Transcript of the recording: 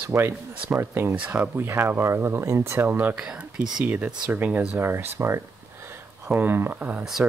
White SmartThings hub, we have our little Intel NUC PC that's serving as our smart home server.